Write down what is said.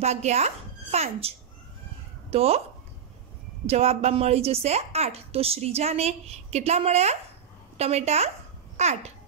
ભાગ્યા 5, તો જવાબમાં મળી જશે 8. તો શ્રીજાને કેટલા મળ્યા ટમેટા? 8.